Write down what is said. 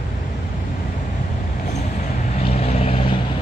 (no speech)